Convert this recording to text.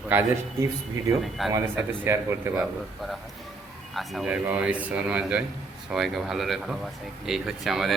কাজের tips video তোমাদের সাথে শেয়ার করতে পারবো। করা হয়। জয় বাবা বিশ্বকর্মা জয়, সবাইকে ভালো রেখো। এই হচ্ছে আমাদের।